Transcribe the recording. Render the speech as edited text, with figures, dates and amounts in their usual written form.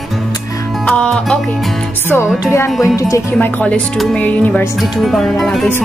Okay, so today I'm going to take you my college tour, मेरो university tour गर्नमा लाग्दैछु।